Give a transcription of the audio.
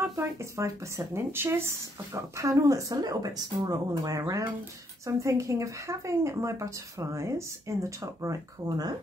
Card blank is 5 by 7 inches. I've got a panel that's a little bit smaller all the way around. So I'm thinking of having my butterflies in the top right corner.